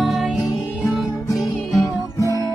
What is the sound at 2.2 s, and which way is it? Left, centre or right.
Music, left.